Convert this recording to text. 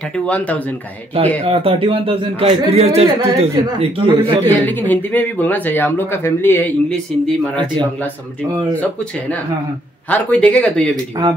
31,000 का है, ठीक है। 31,000 का है, कुरियर चार्ज 2,000, एक ही है, सब है। लेकिन हिंदी में भी बोलना चाहिए, हम लोग का फैमिली है, इंग्लिश, हिंदी, मराठी, बांग्ला, समथिंग सब कुछ है ना। हाँ, हाँ। हर कोई देखेगा तो ये वीडियो। हाँ।